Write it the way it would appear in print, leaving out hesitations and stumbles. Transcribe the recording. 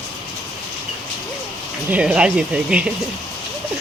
રાજી થઈ ગઈ.